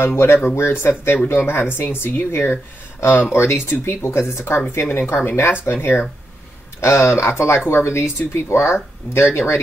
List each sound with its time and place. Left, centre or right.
0.0 s speech: left
6.8 s speech: left